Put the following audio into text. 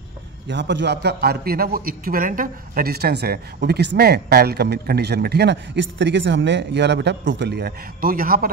यहाँ पर जो आपका आरपी है ना वो इक्विवेलेंट रेजिस्टेंस है, वो भी किसमें, पैरेलल कंडीशन में, ठीक है ना। इस तरीके से हमने ये वाला बेटा प्रूव कर लिया है। तो यहाँ पर।